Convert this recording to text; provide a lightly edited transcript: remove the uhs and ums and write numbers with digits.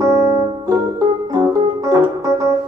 (no speech)